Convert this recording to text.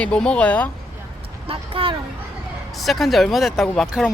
뭐 먹어요? 마카롱. 시작한 지 얼마 됐다고 마카롱.